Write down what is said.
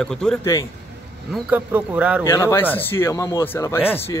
Cultura? Tem. Nunca procuraram eu, Ela vai assistir, é uma moça, ela vai assistir.